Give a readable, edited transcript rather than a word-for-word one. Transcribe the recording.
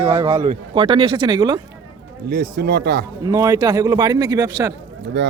ভাই ভালোই। কয়টা নিয়ে এসেছেন এগুলো? লিয়েছি 9টা। 9টা। এগুলো বাড়ির নাকি ব্যবসার?